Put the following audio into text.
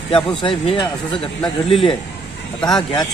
की आपण साहेब, हे असं असं घटना घडलेली आहे. आता हा गॅस.